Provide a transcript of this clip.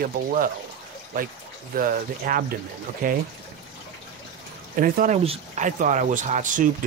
below, like the abdomen, okay? And I thought I was hot soup,